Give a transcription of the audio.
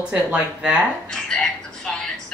It like that.